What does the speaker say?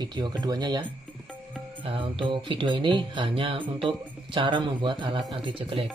Video keduanya ya. Untuk video ini hanya untuk cara membuat alat anti jeglek.